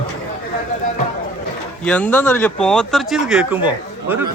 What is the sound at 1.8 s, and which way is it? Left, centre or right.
Speech, centre.